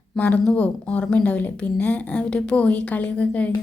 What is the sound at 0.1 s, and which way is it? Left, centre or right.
Speech, centre.